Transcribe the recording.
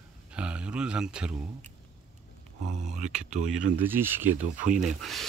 자, 이런 상태로 이렇게 또 이런 늦은 시기에도 보이네요.